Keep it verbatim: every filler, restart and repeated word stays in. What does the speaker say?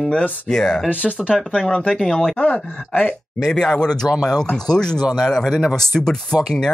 This. Yeah. And it's just the type of thing where I'm thinking, I'm like, huh, I... Maybe I would have drawn my own conclusions on that if I didn't have a stupid fucking narrative.